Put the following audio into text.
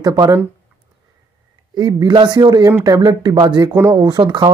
পারেন। এই বিলাসিওর এম ট্যাবলেটটি বা যে কোনো ঔষধ খাওয়ার।